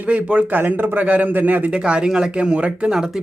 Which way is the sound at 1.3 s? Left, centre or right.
Right.